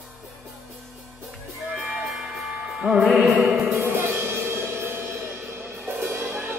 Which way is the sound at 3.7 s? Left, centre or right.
Right.